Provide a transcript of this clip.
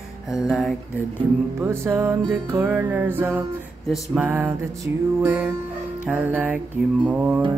I like the dimples on the corners of the smile that you wear. I like you more.